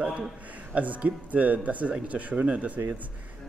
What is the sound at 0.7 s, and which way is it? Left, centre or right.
Speech, right.